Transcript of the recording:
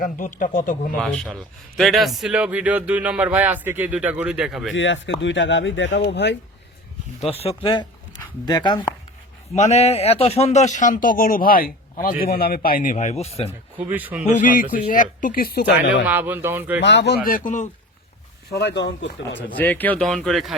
দুধটা কত ঘন দুধ। মাশাআল্লাহ। তো এটা ছিল ভিডিও 2 নম্বর ভাই, আজকে কি দুইটা গরু দেখাবেন? জি, আজকে দুইটা গাভী দেখাবো ভাই, দর্শকরে দেখান। মানে এত সুন্দর শান্ত গরু ভাই আমার জীবনে আমি পাইনি ভাই, বুঝছেন? খুবই সুন্দর, খুবই শান্তশিষ্ট। একটু কিছু করে না ভাই। চাইলেও মা বোন দহন করে খেতে মা বোন যে কোনো সবাই দহন করতে পারবে। আচ্ছা, যে কেউ দহন করে খায়।